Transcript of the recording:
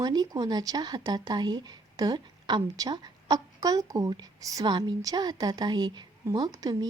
मनी कोणाच्या हातात आहे? तर आमच्या अक्कलकोट स्वामींच्या हातात आहे. मग तुम्ही.